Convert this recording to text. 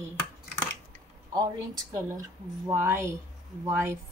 Orange color, Y, Y.